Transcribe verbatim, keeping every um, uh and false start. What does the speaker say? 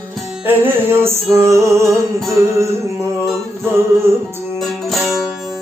Ele yaslandım ağladım.